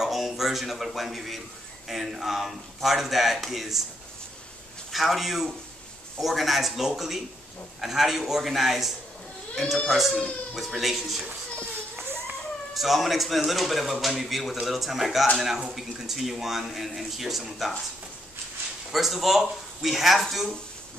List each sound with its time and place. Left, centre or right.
0.0 s a man's voice: centre
4.9 s a man's voice: centre
11.6 s children playing: right
12.7 s a man's voice: centre
18.9 s a man's voice: centre